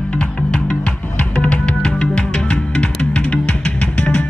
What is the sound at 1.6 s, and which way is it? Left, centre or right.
Music, left.